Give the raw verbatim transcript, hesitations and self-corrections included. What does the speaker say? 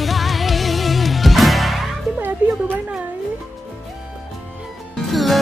พี่ใหม่เอาพี่หยกไปไว้ไหน